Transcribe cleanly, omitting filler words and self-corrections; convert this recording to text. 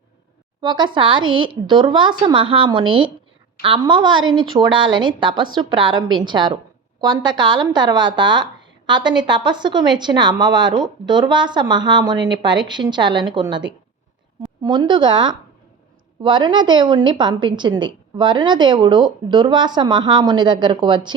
ఒకసారి దుర్వాస మహాముని అమ్మవారిని చూడాలని తపస్సు ప్రారంభించారు. కొంతకాలం తర్వాత అతని తపస్సుకు మెచ్చిన అమ్మవారు దుర్వాస మహామునిని పరీక్షించాలనుకున్నది. ముందుగా వరుణదేవుణ్ణి పంపించింది. వరుణదేవుడు దుర్వాస మహాముని దగ్గరకు వచ్చి.